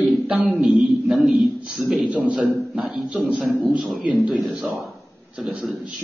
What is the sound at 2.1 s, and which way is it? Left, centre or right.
Speech, right.